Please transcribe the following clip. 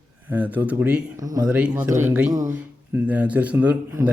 தூத்துக்குடி, மதுரை, சிவகங்கை, இந்த திருச்செந்தூர், இந்த.